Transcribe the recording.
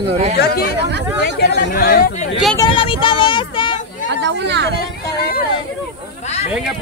Yo aquí. ¿Quién quiere la mitad de este? ¿Quién quiere la mitad de este? Falta una. Venga.